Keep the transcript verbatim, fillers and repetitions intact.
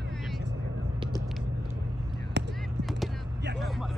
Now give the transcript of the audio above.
Yeah.